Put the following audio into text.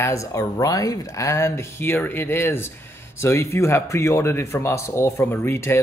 Has arrived, and here it is. So if you have pre-ordered it from us or from a retailer,